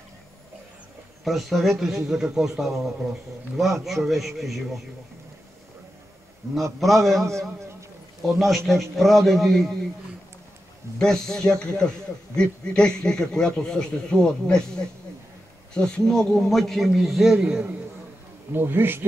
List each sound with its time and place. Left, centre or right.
1.2 s a man's voice: centre
6.8 s a man's voice: centre
11.0 s a man's voice: centre
17.4 s a man's voice: centre
18.5 s speech: right